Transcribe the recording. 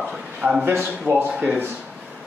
And this was his